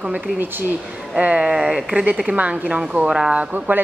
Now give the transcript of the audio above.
Come clinici credete che manchino ancora? Qual è